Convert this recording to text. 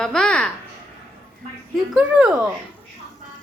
বাবা, কি করো?